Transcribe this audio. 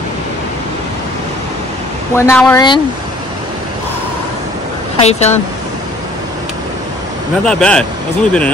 1 hour in. How you feeling? Not that bad. It's only been an